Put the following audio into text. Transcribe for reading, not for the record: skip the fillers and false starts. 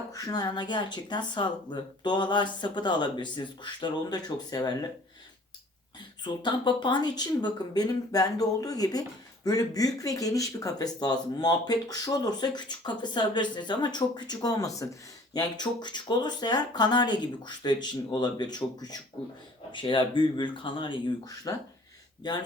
Kuşun ayağına gerçekten sağlıklı. Doğal ağaç sapı da alabilirsiniz. Kuşlar onu da çok severler. Sultan papağanı için bakın bende olduğu gibi böyle büyük ve geniş bir kafes lazım. Muhabbet kuşu olursa küçük kafes alabilirsiniz ama çok küçük olmasın. Yani çok küçük olursa eğer kanarya gibi kuşlar için olabilir. Çok küçük şeyler, bülbül, kanarya gibi kuşlar. Yani.